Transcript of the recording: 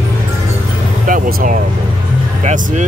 That was horrible. That's it.